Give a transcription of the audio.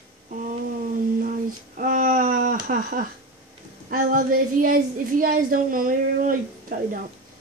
Oh, nice. Ah, ha, ha. I love it. If you guys don't know me very well, you probably don't.